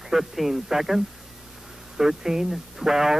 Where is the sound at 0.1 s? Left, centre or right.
Centre.